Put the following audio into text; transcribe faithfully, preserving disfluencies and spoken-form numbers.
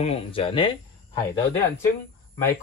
Jane hai daude anching.